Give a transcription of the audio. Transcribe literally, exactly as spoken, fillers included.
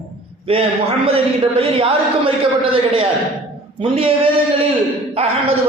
வே- முஹம்மது என்கின்ற பெயர் யாருக்கும் வைக்கப்பட்டதே கிடையாது. முந்தைய வேதங்களில் அகமது.